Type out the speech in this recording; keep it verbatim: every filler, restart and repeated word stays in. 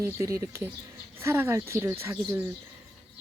이렇게 살아갈 길을 자기들.